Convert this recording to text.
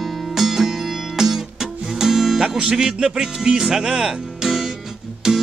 Так уж видно предписано.